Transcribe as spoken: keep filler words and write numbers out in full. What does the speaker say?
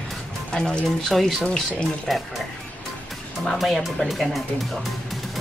ano, yung soy sauce and yung pepper. So, mamaya babalikan natin to.